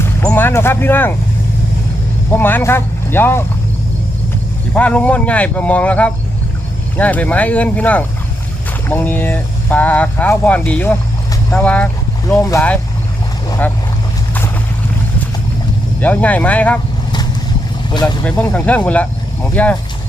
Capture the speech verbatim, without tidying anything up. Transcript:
บ่หมานหรอกครับพี่น้อง บ่หมานครับ เดี๋ยว สิพาลุงม่อนง่ายไปมองแล้วครับ ง่ายไปไม้อื่นพี่น้อง มองนี้ปลาขาวบอนดีอยู่แต่ว่าโลมหลาย ครับ เดี๋ยวง่ายไม้ครับ พุ่นละจะไปเบิ้งทางเทิงพุ่นละหมองเที่ย